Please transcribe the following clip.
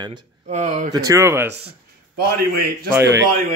Oh, okay. The two of us. Body weight. Just the body weight.